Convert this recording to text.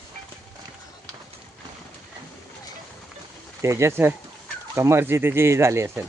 तेजस कमरची त्याची ही झाली असेल.